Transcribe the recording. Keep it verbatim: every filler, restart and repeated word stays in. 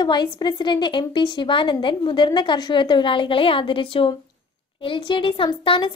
Vice president M P Sivanandan മുതിർന്ന കർഷക തൊഴിലാളികളെ ആദരിച്ചു. L J D സംസ്ഥാന.